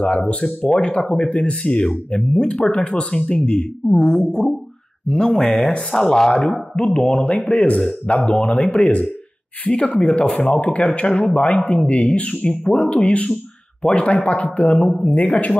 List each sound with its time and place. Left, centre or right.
0.0 s a man's voice: left
7.8 s speech: centre
8.3 s a man's voice: left; by 10.5 s centre
10.5 s a man's voice: left